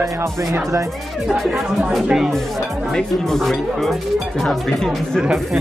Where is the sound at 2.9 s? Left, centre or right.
Centre.